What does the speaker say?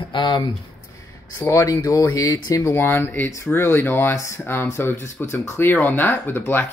Sliding door here, timber one. It's really nice. So we've just put some clear on that with a black.